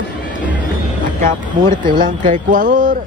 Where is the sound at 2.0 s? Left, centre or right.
Right.